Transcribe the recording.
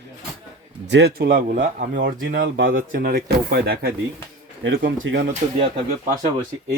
যে চুলাগুলা আমি অরিজিনাল বাজার চেনার একটা উপায় দেখা দিই, এরকম ঠিকানা তো দেওয়া থাকবে, পাশাপাশি এই।